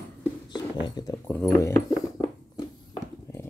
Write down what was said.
Supaya kita ukur dulu ya.